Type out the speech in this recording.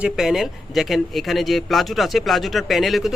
যে প্যানেল দেখেন, এখানে যে প্লাজোটা আছে, প্লাজোটার প্যানেলে কিন্তু